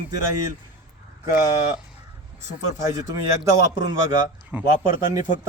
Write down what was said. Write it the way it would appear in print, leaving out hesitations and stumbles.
राहील का super 5G तुम्ही एकदा वापरून बघा. वापरताना फक्त.